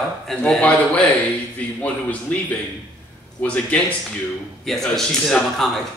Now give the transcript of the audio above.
And oh, by the way, the one who was leaving was against you. Yes, because she said I'm a comic.